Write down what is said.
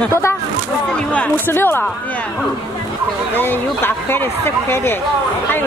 多大？ 56啊。 56了。对呀，有8块的，10块的，还有。